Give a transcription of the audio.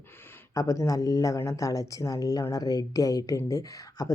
അപ്പോൾ ഇത് നല്ലവണ്ണം തിളച്ച് നല്ലവണ്ണം റെഡി ആയിട്ടുണ്ട്. അപ്പോൾ.